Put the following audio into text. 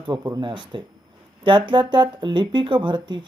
महत्त्वपूर्ण असते. त्यातल्या त्यात लिपिक भरती.